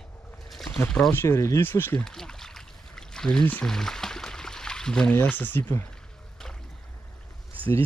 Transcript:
Направо ще я релисваш ли? Релисвам. Да не я съсипа. Седи.